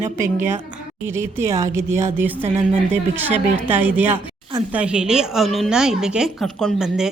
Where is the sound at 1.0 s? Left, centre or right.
Centre.